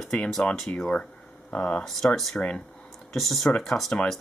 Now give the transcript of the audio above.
Themes onto your start screen, just to sort of customize.